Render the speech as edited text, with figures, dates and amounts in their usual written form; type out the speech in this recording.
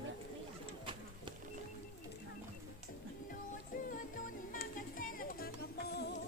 หนูชื่อนุ่นมากับเจนแล้วก็มากับโบ